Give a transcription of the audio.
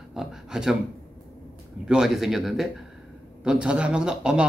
참 묘하게 생겼는데 넌 저 사람하고는.